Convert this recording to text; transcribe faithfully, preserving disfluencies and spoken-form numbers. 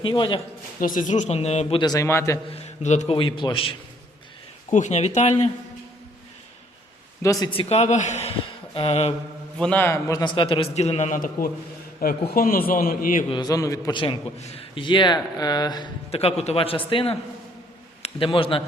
Одяг досить зручно, не буде займати додаткової площі. Кухня-вітальня досить цікава. Е, Вона, можна сказати, розділена на таку е, кухонну зону і зону відпочинку. Є е, така кутова частина, де можна.